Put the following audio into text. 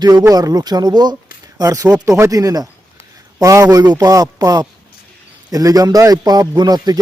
হবো আর লোকসান হবো, আর সব তো হয়তো না, পাপ হইব, পাপ পাপ। এর লেগে আমরা এই পাপ গুণার থেকে।